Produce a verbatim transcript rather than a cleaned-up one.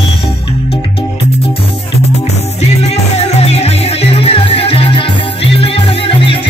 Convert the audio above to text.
दिल।